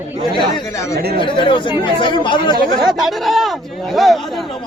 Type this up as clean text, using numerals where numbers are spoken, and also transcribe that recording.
ತಡೀರಯ್ಯ.